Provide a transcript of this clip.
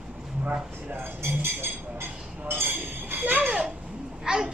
Meron. Ay.